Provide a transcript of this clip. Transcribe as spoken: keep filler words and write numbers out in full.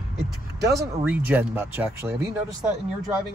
It doesn't regen much, actually. Have you noticed that in your driving?